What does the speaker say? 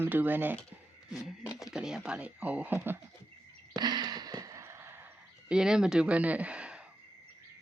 မတူဘဲနဲ့ဒီကလေးကပါလိုက်ဟိုအရင်နဲ့မတူဘဲနဲ့။